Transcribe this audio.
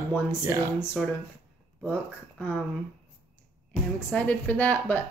One sitting sort of book. And I'm excited for that, but